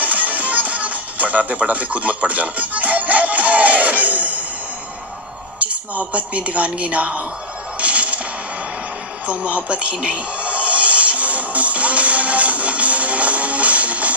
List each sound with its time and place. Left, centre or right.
0.0 s music: right
5.6 s speech: right
7.8 s whip: right
9.2 s speech: right
10.0 s music: right